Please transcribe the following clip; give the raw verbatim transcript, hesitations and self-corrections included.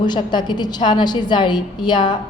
बघू शकता किती छान अशी जाळी या.